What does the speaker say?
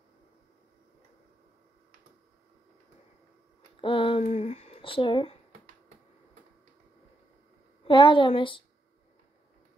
Sir. How did I miss?